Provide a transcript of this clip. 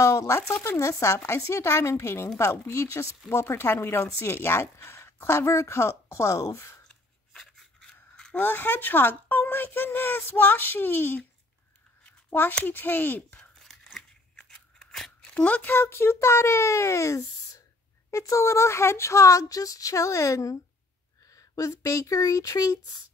Let's open this up. I see a diamond painting, but we just will pretend we don't see it yet. Clever Clove. Little hedgehog. Oh my goodness, washi. Washi tape. Look how cute that is. It's a little hedgehog just chilling with bakery treats.